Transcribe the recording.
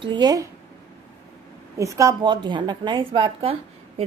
इसलिए इसका बहुत ध्यान रखना है इस बात का।